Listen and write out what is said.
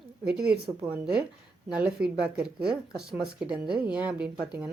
வெட்டிவேர் சோப்பு வந்து நல்ல ஃபீட்பேக் இருக்குது கஸ்டமர்ஸ் கிட்டேருந்து. ஏன் அப்படின்னு பார்த்தீங்கன்னா,